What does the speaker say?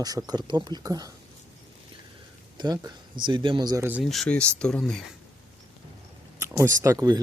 Наша картопелька. Так, зайдемо зараз з іншої сторони. Ось так виглядає.